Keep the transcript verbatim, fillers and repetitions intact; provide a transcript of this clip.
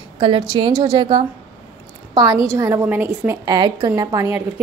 Colour change हो जाएगा। पानी जो है ना वो मैंने इसमें ऐड करना है। पानी ऐड करके।